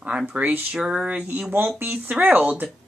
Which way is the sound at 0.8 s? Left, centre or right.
Right.